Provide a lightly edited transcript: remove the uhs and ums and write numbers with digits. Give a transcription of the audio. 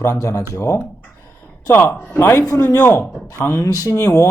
불완전하죠. 자, life는요, 당신이